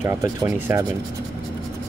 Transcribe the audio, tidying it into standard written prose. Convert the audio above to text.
Drop at 27.